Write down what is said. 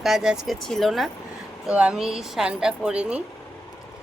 কাজ আজকে ছিল না, তো আমি স্নানটা করে নিই।